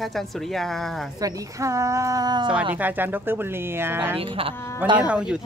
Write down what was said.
อาจารย์สุริยา สวัสดีค่ะ สวัสดีค่ะอาจารย์ดรบุญเลียง สวัสดีค่ะ วันนี้เราอยู่